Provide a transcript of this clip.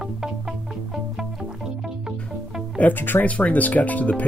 After transferring the sketch to the